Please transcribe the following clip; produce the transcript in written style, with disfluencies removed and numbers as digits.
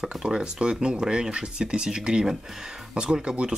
Которое стоит, ну, в районе 6000 гривен. Насколько будет